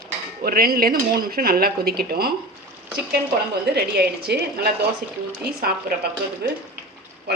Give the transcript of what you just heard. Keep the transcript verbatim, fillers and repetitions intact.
ஒரு ரெண்டுலேருந்து மூணு நிமிஷம் நல்லா கொதிக்கட்டும். சிக்கன் குழம்பு வந்து ரெடி ஆயிடுச்சு. நல்லா தோசைக்கு ஊற்றி சாப்பிட்ற பக்குவத்துக்கு.